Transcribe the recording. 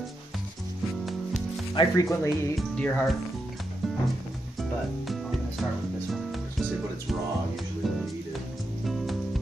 I frequently eat deer heart, but I'm going to start with this one. I was gonna say, but it's raw usually when you eat it.